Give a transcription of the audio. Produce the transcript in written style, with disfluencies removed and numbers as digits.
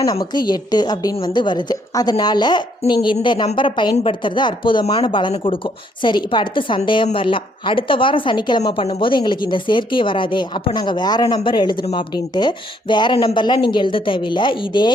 நமக்கு 8 அப்படின்னு வந்து வருது. அதனால் நீங்கள் இந்த நம்பரை பயன்படுத்துறது அற்புதமான பலனை கொடுக்கும். சரி, இப்போ அடுத்து சந்தேகம் வரலாம். அடுத்த வாரம் சனிக்கிழமை பண்ணும்போது எங்களுக்கு இந்த சேர்க்கை வராதே, அப்போ நாங்கள் வேறு நம்பர் எழுதணுமா அப்படின்ட்டு. வேறு நம்பர்லாம் நீங்கள் எழுத தேவையில்லை. இதே